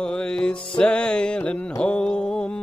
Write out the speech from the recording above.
Sailing home.